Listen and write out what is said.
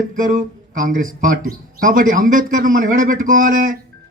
Ambedkar Congress party. కాబట్టి అంబేద్కర్ను మనం ఎడబెట్టుకోవాలి.